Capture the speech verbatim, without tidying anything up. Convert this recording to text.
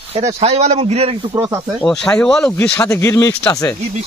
এটা সাইওয়াল এবং গিরের একটু ক্রস আছে। ও, শাহিওয়াল ও গির সাথে গির মিক্সড আছে। গির।